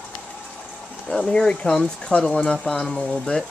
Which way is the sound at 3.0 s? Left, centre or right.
Left.